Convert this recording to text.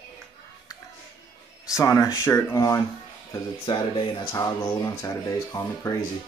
Sauna shirt on because it's Saturday and that's how I roll on Saturdays. Call me crazy.